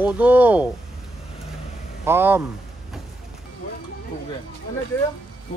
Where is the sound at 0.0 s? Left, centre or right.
Centre.